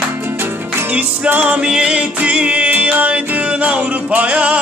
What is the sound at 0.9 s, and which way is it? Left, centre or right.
Music, right.